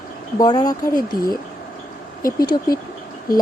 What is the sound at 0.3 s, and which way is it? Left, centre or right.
Speech, centre.